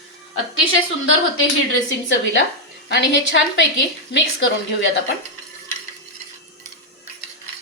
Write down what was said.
अतिशय सुंदर होते ही ड्रेसिंग चवीला. आणि हे छानपैकी मिक्स करून घेऊयात आपण.